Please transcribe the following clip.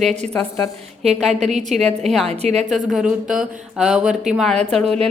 चिऱ्याचीच असतात. हे काहीतरी चिऱ्याचंच घर होतं. वरती माळा चढवलेला.